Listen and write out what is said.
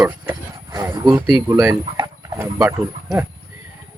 গুলতি গুলাইল বাটুল। হ্যাঁ।